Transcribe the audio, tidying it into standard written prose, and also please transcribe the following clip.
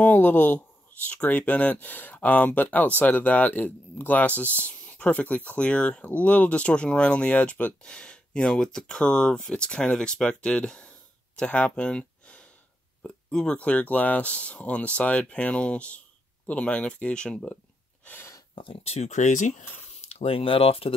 Little scrape in it, but outside of that, glass is perfectly clear. A little distortion right on the edge, but you know, with the curve, it's kind of expected to happen. But uber clear glass on the side panels, little magnification, but nothing too crazy. Laying that off to the